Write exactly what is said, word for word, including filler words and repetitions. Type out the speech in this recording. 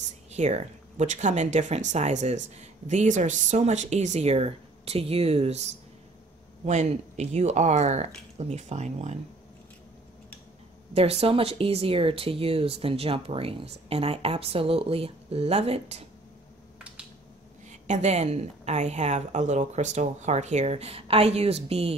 Here, which come in different sizes. These are so much easier to use when you are, let me find one. They're so much easier to use than jump rings, and I absolutely love it. And then I have a little crystal heart here. I use B.